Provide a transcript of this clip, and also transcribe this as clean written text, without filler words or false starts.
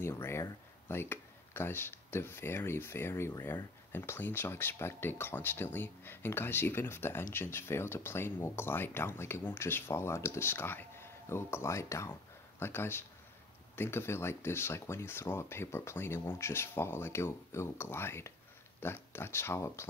Rare. Like, guys, they're very, very rare, and planes are expected constantly. And guys, even if the engines fail, the plane will glide down. Like, it won't just fall out of the sky. It will glide down. Like, guys, think of it like this. Like, when you throw a paper plane, it won't just fall. Like, it'll glide. That's how a plane.